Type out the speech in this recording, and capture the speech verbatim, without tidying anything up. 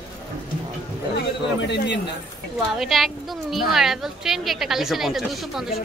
Wow, এটা একদম new arrival trend একটা কালেকশন, এটা দুশো পঞ্চাশ।